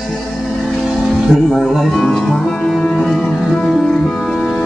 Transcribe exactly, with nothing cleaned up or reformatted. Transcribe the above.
In my life and time.